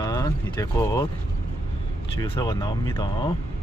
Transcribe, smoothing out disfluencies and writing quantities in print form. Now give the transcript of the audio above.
이제 곧 주유소가 나옵니다.